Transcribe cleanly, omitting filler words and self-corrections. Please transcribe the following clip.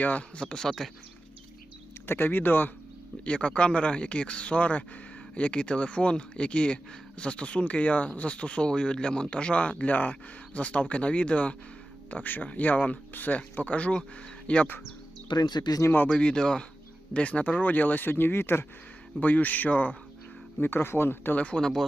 Я записати таке відео, яка камера, які аксесуари, який телефон, які застосунки я застосовую для монтажа, для заставки на відео. Так що я вам все покажу. Я б, в принципі, знімав би відео десь на природі, але сьогодні вітер. Боюсь, що мікрофон телефона або